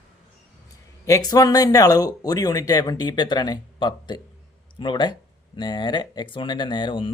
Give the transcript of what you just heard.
X1-ന്റെ അളവ് 1 യൂണിറ്റ് ആയപ്പം TP എത്രയാണ്? 10. നമ്മളിവിടെ നേരെ X1-ന്റെ നേരെ 1.